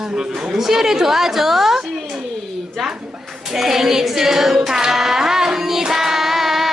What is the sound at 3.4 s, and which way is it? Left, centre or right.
Child singing, centre.